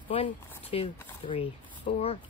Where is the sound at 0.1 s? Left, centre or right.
Left.